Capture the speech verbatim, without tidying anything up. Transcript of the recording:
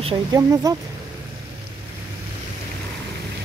Что, идем назад?